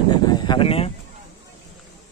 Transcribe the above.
Herine.